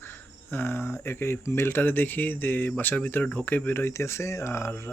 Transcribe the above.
একে মেলটারে দেখি যে বাসার ভিতরে ঢোকে বেরোইতেছে, আর।